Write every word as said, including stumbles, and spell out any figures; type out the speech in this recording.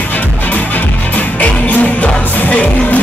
En je danst heel.